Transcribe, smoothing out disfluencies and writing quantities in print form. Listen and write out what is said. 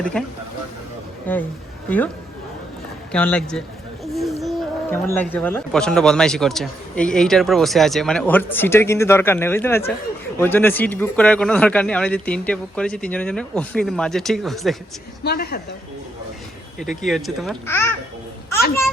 এদিকে এই পিহু, কেমন লাগছে? কেমন লাগছে বলো? প্রচন্ড বদমাইশি করছে। এইটার উপর বসে আছে, মানে ওর সিটের কিন্তু দরকার নেই, বুঝতে পারছো? ওর জন্য সিট বুক করার কোনো দরকার নেই। আমরা যে তিনটে বুক করেছি তিনজনের জন্য, ও কিন্তু মাঝে ঠিক বসে গেছে। এটা কি হচ্ছে তোমার?